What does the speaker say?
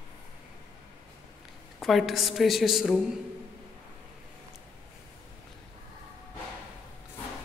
Quite spacious room.